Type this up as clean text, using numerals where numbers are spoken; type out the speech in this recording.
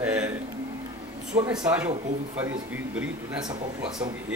Sua mensagem ao povo de Farias Brito, nessa população guerreira.